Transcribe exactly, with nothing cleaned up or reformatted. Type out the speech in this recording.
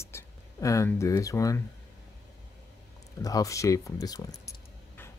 And this one, the half shape from this one.